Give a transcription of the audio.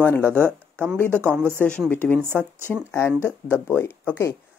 ുള്ളത് complete the conversation between Sachin and the boy. Okay.